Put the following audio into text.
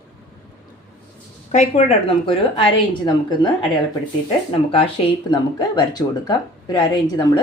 കൈക്കുഴയുടെ അവിടെ നമുക്കൊരു 1/2 ഇഞ്ച് നമുക്കൊന്ന് അടയാളപ്പെടുത്തിയിട്ട് നമുക്ക് ആ ഷേപ്പ് നമുക്ക് വരച്ചു കൊടുക്കാം. ഒരു 1/2 ഇഞ്ച് നമ്മൾ